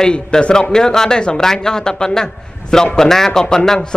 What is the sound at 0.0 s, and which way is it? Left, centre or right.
A man's voice, left.